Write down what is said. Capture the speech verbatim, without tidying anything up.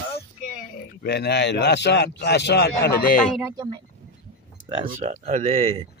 Okay. Very nice. Last shot, last shot of the day. Tay ra cho mẹ. Last shot of the day.